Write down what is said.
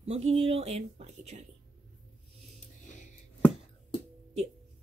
Monkey Noodle and Wacky Chucky. Yeah.